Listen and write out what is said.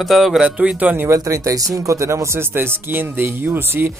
Gratuito al nivel 35 tenemos esta skin de Uzi.